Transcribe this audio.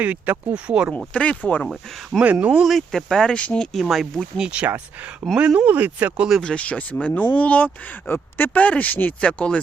Таку форму, три форми: минулий, теперішній і майбутній час. Минулий — це коли вже щось минуло, теперішній — це коли